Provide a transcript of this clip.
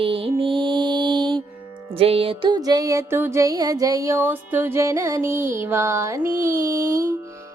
జయతు జయతు జయ జయోస్తు జననీ వాణి.